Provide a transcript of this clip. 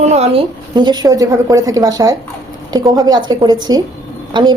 আমি নিজস্ব যেভাবে করে থাকি বাসায়, ঠিক ওভাবে আজকে করেছি। আমি।